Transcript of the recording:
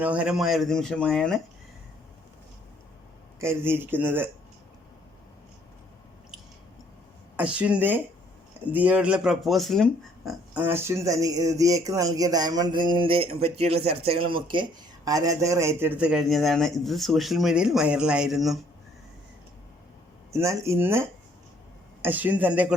മനോഹരമായൊരു നിമിഷമായാണ് കരുതിയിരിക്കുന്നത്. അശ്വിന്റെ ദിയയോടുള്ള പ്രപ്പോസലും അശ്വിൻ ദിയക്ക് നൽകിയ ഡയമണ്ട് റിങ്ങിന്റെ പറ്റിയുള്ള ചർച്ചകളുമൊക്കെ ആരാധകർ ഏറ്റെടുത്ത് കഴിഞ്ഞതാണ്. ഇത് സോഷ്യൽ മീഡിയയിൽ വൈറലായിരുന്നു. എന്നാൽ ഇന്ന് അശ്വിൻ തന്റെ